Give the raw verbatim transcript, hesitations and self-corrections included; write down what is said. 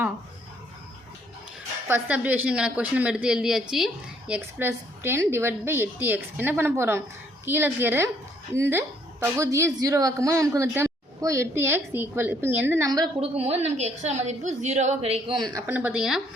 First சப்டிவிஷனுக்கான question நம்ம எடுத்து எழுதியாச்சு. X plus ten divide by எட்டு எக்ஸ். என்ன பண்ண போகிறோம்? கீழே இருக்கிற இந்த பகுதியை ஜீரோ ஆக்கும்போது நமக்கு அந்த டேர்ம். இப்போ எட்டு எக்ஸ் ஈக்குவல், இப்போ இங்கே எந்த நம்பரை கொடுக்கும்போது நமக்கு எக்ஸோட மதிப்பு ஜீரோவாக கிடைக்கும் அப்படின்னு பார்த்தீங்கன்னா.